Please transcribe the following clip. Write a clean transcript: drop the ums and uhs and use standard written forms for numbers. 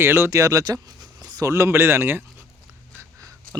76 லட்சம் சொல்லும் விலைதானுங்க.